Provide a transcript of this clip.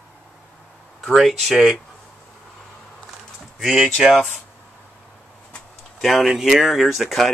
Great shape. VHF. Down in here, here's the cut.